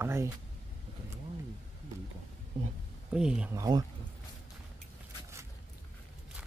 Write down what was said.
Ở đây. Cái gì ngộ à.